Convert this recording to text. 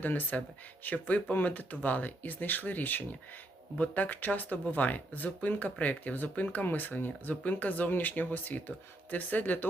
На себе, щоб ви помедитували і знайшли рішення. Бо так часто буває: зупинка проєктів, зупинка мислення, зупинка зовнішнього світу. Це все для того,